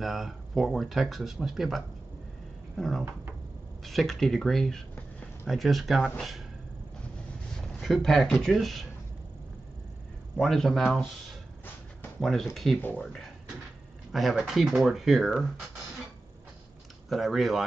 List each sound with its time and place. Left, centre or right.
0.0 s speech: centre
7.8 s speech: centre
10.3 s speech: centre
12.2 s speech: centre
12.8 s speech: centre
14.1 s speech: centre
17.1 s speech: centre